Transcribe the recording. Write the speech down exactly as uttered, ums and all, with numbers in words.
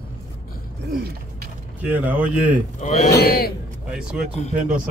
Kyela oye! Oye! Rais wetu mpendwa.